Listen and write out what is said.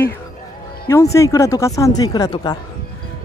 4000いくらとか3000いくらとか。